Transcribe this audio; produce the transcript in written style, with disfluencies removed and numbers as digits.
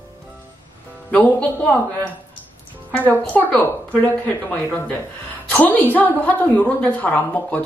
너무 꼼꼼하게. 근데 코도 블랙헤드 막 이런데. 저는 이상하게 화장 이런 데 잘 안 먹거든요.